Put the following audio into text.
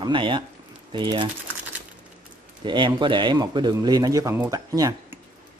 Này á thì em có để một cái đường link ở dưới phần mô tả nha.